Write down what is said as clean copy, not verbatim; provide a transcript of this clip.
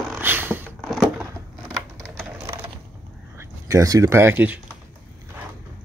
Can I see the package?